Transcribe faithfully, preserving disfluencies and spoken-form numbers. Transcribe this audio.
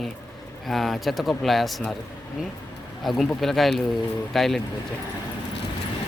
చెత్త కుప్పలో వేస్తున్నారు. ఆ గుంపు పిల్లకాయలు టాయిలెట్ పోతే.